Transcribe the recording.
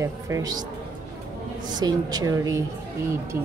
The first century AD.